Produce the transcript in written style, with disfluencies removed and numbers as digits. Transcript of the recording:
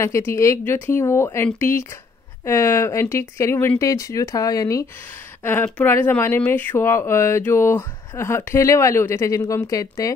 की थी। एक जो थी वो एंटीक कह रही विंटेज जो था, यानी पुराने ज़माने में शो जो ठेले वाले होते थे जिनको हम कहते हैं।